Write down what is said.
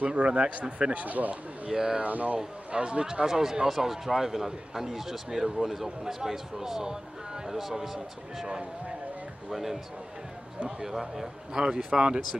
Run an excellent finish as well. Yeah, I know. I was literally, as I was driving, and he's just made a run, he's opened the space for us, so I just obviously took the shot and went in. So happy with that, yeah. How have you found it since?